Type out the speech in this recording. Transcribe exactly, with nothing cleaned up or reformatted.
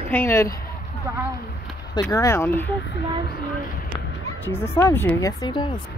Painted Ground. The ground. Jesus loves you. Jesus loves you. Yes, he does.